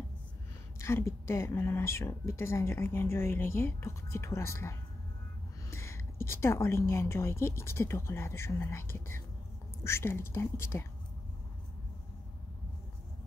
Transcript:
Har bitta mana shu bitta zanjir olgan joyinglarga to'qib ketaverasizlar. Ikkita olingan joyiga ikkita to'qiladi shunda nakit. Uchtalikdan ikkita.